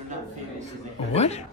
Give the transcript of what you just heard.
What?